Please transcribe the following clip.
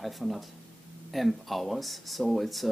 500 amp hours, so it's